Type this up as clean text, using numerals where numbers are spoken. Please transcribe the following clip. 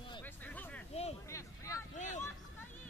Гол! Гол!